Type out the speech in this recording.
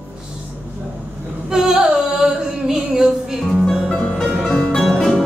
A minha vida.